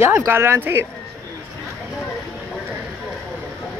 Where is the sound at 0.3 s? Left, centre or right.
Right.